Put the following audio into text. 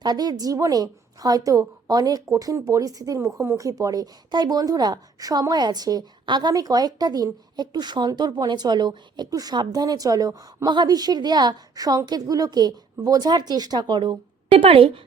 তাদের জীবনে হয়তো অনেক কঠিন পরিস্থিতির মুখোমুখি পড়ে। তাই বন্ধুরা, সময় আছে, আগামী কয়েকটা দিন একটু সন্তর্পণে চলো, একটু সাবধানে চলো, মহাবিশ্বের দেয়া সংকেতগুলোকে বোঝার চেষ্টা করো। হতে পারে।